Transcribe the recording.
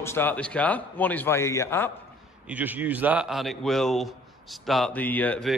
Start this car. One is via your app. You just use that and it will start the vehicle.